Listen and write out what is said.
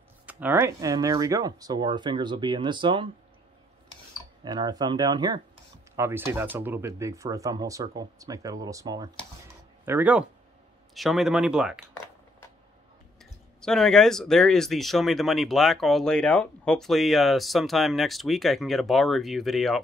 All right, and there we go. So our fingers will be in this zone and our thumb down here. Obviously that's a little bit big for a thumbhole circle. Let's make that a little smaller. There we go. Show Me the Money Black. So anyway, guys, there is the Show Me the Money Black all laid out. Hopefully sometime next week I can get a ball review video out.